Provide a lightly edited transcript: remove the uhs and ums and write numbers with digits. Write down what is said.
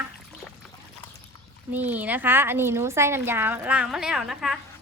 นี่นะคะ อันนี้หนูใส่น้ำยาล้างมาแล้วนะคะ